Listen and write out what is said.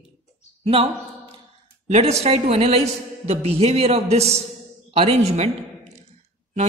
Now let us try to analyze the behavior of this arrangement. Now